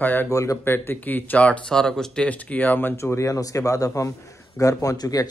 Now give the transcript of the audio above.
खाया, गोलगप्पे, टिक्की, चाट, सारा कुछ टेस्ट किया, मंचूरियन। उसके बाद अब हम घर पहुंच चुके हैं।